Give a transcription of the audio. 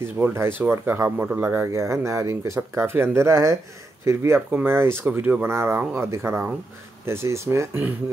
30 volt 250 वाट का half motor लगाया गया है नया रिम के साथ। काफ़ी अंधेरा है, फिर भी आपको मैं इसको वीडियो बना रहा हूँ और दिखा रहा हूँ। जैसे इसमें।